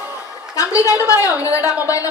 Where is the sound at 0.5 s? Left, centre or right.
Left.